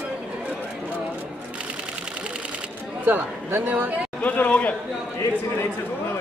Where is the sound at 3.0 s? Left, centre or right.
Right.